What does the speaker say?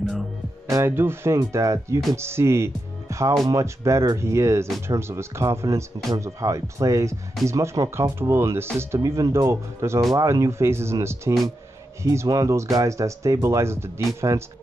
And I do think that you can see how much better he is in terms of his confidence, in terms of how he plays. He's much more comfortable in the system, even though there's a lot of new faces in this team. He's one of those guys that stabilizes the defense.